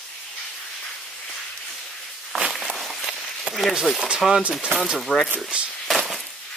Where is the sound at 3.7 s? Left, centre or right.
Centre.